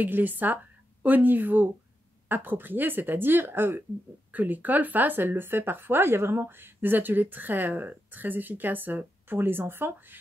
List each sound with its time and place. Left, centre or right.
0.0 s a woman's voice: right